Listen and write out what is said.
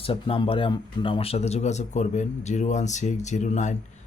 WhatsApp নাম্বারে আপনারা আমার সাথে যোগাযোগ করবেন 01609।